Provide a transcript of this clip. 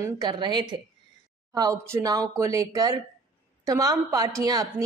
कर रहे थे। उपचुनाव को लेकर तमाम पार्टियां अपनी।